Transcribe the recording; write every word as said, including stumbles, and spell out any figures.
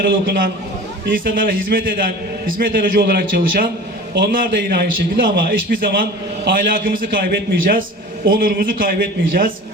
Dokunan, insanlara hizmet eden, hizmet aracı olarak çalışan onlar da yine aynı şekilde ama hiçbir zaman ahlakımızı kaybetmeyeceğiz, onurumuzu kaybetmeyeceğiz.